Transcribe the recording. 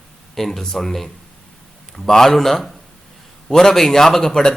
என்று சொன்னேன். பாலுனா? உறவை ஞாபகப்படுத்த.